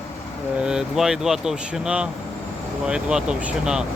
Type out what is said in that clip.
2,2 товщина, 2,2 товщина.